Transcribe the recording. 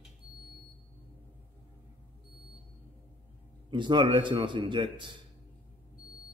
It's not letting us inject.